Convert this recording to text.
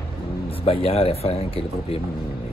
Sbagliare, a fare anche le proprie